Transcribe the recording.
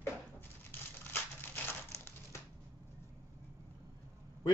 We